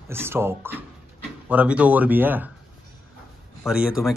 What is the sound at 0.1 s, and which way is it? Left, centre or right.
Speech, centre.